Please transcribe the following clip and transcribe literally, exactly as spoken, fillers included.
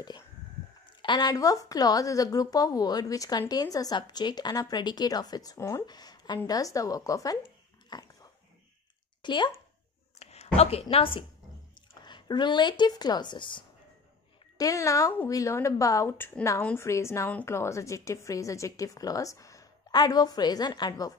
An adverb clause is a group of words which contains a subject and a predicate of its own and does the work of an adverb. Clear? Okay, now see. Relative clauses. Till now we learned about noun phrase, noun clause, adjective phrase, adjective clause, adverb phrase and adverb.